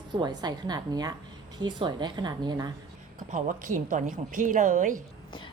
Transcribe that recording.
สวยใสขนาดเนี้ยที่สวยได้ขนาดนี้นะ ก็เพราะว่าครีมตัวนี้ของพี่เลย